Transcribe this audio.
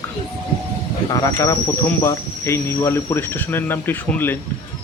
কারা কারা প্রথমবার এই নিউ আলিপুর স্টেশনের নামটি শুনলেন?